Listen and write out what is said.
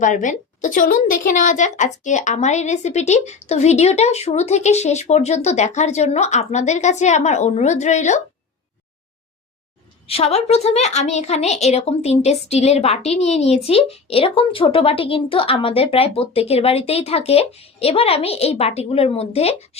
পারবেন। তো চলুন দেখে নেওয়া যাক আজকে আমার এই রেসিপিটি। তো ভিডিওটা শুরু থেকে শেষ পর্যন্ত দেখার জন্য আপনাদের কাছে আমার অনুরোধ রইল। সবার প্রথমে আমি এখানে এরকম তিনটে স্টিলের বাটি নিয়ে নিয়েছি। এরকম ছোট বাটি কিন্তু আমাদের প্রায় প্রত্যেকের বাড়িতেই থাকে। এবার আমি এই বাটিগুলোর মধ্যে